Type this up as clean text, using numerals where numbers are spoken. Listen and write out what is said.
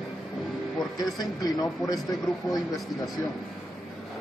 ¿Por qué se inclinó por este grupo de investigación?